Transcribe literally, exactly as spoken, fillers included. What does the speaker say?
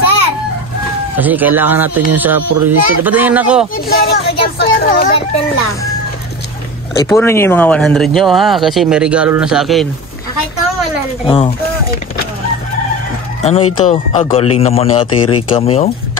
Sir! Kasi kailangan natin yun sa producer. Patingin ako. Jericho dyan po, two over ten lang. Ipunin niyo yung mga one hundred nyo ha. Kasi may regalo na sa akin. Akay ito, one hundred Oh. ko. Ito. Ano ito? Ah, galing naman ni Ate Rica mo.